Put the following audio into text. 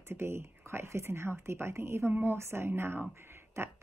To be quite fit and healthy, but I think even more so now that